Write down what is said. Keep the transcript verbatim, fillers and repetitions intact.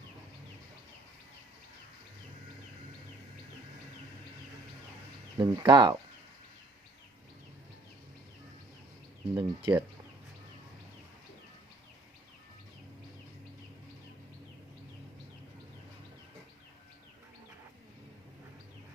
หนึ่งเก้า หนึ่งเจ็ด